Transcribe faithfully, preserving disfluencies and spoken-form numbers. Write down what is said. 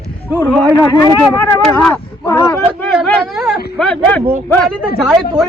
તું મારી નાખું. હા, બસ, બસ, બસ. મોકલી તો જાય તોડી.